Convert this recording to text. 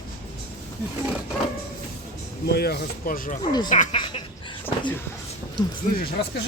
Моя госпожа. Слышишь, расскажи.